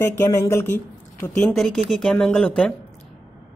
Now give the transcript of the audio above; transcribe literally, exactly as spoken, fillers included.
Cam angle की, तो तीन तरीके के कैम एंगल होते हैं।